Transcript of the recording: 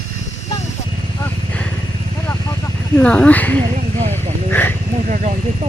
Lỏ.